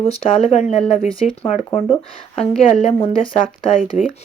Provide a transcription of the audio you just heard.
ಸ್ಟಾಲ್ಗಳನ್ನೆಲ್ಲ visit ಮಾಡಿಕೊಂಡು ಹಾಗೆ ಅಲ್ಲೇ ಮುಂದೆ ಸಾಗ್ತಾ ಇದ್ವಿ.